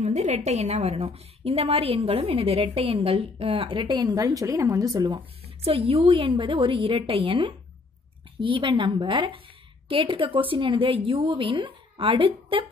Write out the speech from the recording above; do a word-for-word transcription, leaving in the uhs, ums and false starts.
வந்து ரெட்டை எண்ணாக வரணும். இந்த மாதிரி எண்களும் எனது இரட்டை எண்கள், இரட்டை எண்கள்னு சொல்லி நம்ம வந்து சொல்லுவோம். ஸோ you என்பது ஒரு இரட்டை எண், ஈவன் நம்பர். கேட்டிருக்க கொஸ்டின் என்னது? யூவின் அடுத்த